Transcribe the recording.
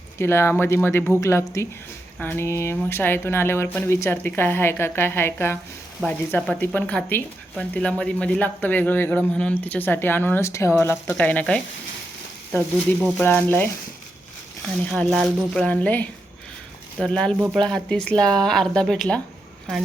तिला मध्ये मध्ये भूक लागती आणि मग शाळेतून आल्यावर पण विचारते काय आहे का, काय आहे का. भाजी चपाती पण खाती, पण तिला मध्ये मध्ये लागतं वेगळं वेगळं, म्हणून तिच्यासाठी आणूनच ठेवावं लागतं काही ना काही. तर दुधी भोपळा आणला आहे आणि हा लाल भोपळा आणला आहे. तर लाल भोपळा हा 30ला अर्धा भेटला. आणि